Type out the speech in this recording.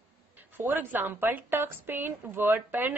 For example, Tux Paint, WordPad.